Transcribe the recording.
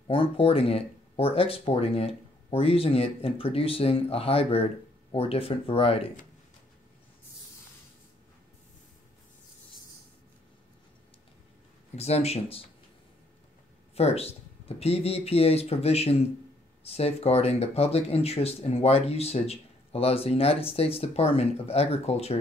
Or importing it, or exporting it, or using it in producing a hybrid or different variety. Exemptions. First, the PVPA's provision safeguarding the public interest in wide usage allows the United States Department of Agriculture